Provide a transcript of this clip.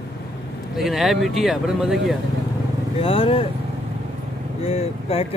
लेकिन है मीठी है, बड़े मज़े की है। यार ये पैक।